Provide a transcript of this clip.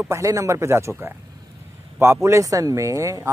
पहले नंबर पे जा चुका है पॉपुलेशन में।